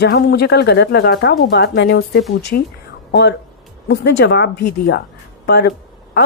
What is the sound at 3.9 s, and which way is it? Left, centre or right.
Speech, left.